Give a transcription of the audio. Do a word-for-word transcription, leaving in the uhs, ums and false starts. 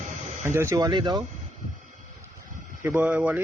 Andiyan si Walid oh. Si Boy Walid.